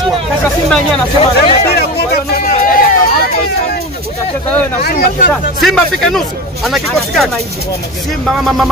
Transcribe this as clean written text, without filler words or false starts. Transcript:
Sasa Simba yenyewe anasema bila kuomba utacheza wewe na Simba kisasa. Simba afike nusu, ana kikosi gani? Simba mama.